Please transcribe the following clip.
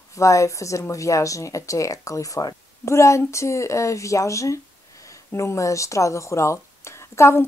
vai fazer uma viagem até a Califórnia. Durante a viagem, numa estrada rural, acabam